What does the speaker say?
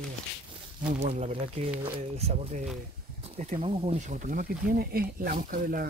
Muy bueno, la verdad que el sabor de este mango es buenísimo. El problema que tiene es la mosca de la.